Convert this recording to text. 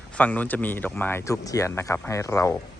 ฝั่งนู้นจะมีดอกไม้ธูปเทียนนะครับ ให้เรา